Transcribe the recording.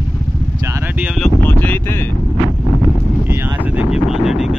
चाराडीह हम लोग पहुंचे ही थे कि यहाँ से देखिए बांधाडीह का।